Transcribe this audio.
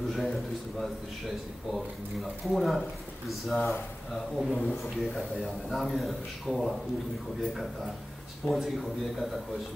Zaduženje od 326,5 milijuna kuna za obnovu objekata javne namjene, dakle škola, kulturnih objekata, sportskih objekata koje su